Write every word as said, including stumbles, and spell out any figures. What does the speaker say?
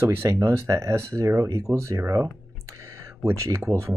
So we say notice that S zero equals zero, which equals